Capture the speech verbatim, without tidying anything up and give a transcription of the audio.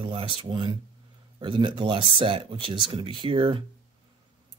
The last one, or the, the last set, which is gonna be here.